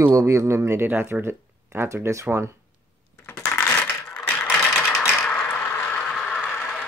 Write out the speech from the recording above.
Will be eliminated after this one.